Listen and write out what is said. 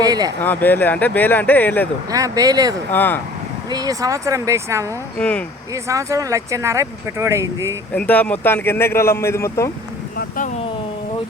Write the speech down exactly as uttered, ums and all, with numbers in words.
వేయలే. ఆ, బేలే అంటే బేలే అంటే వేయలేదు. ఆ, వేయలేదు. ఆ, ఈ సంవత్సరం వేసినాము. ఉమ్. ఈ సంవత్సరం లక్షన్నర ఇప్పుడు పెట్టుబడి అయింది. ఎంత మొత్తానికి ఎన్ని ఎకరాలు అమ్మ ఇది మొత్తం? మొత్తం.